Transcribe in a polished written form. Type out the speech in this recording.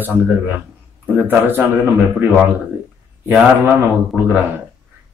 சான்றிதழ் வேணும். இந்த தரச்சான்றிதழ் நம்ம எப்படி வாங்குறது, யாரெல்லாம் நமக்கு கொடுக்குறாங்க?